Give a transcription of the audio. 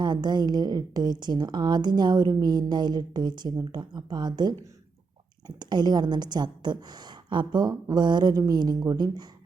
അത് അതിൽ ഇട്ട് വെച്ചിരുന്നു. ആദ്യം ഞാൻ ഒരു മീനിനെ അതിലിട്ട് വെച്ചിരുന്നു കേട്ടോ. അപ്പോൾ അത് അതിൽ കിടന്നിട്ട് ചത്ത്. അപ്പോൾ വേറൊരു മീനും കൂടി.